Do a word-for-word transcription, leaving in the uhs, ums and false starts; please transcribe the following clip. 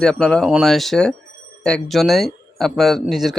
আপনারা অনায়াসে একজনেই আপনার নিজের।